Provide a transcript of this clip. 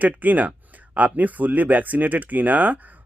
কিনা, আপনি fully vaccinated কিনা।